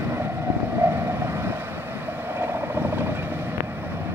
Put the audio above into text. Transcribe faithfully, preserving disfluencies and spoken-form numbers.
(no speech)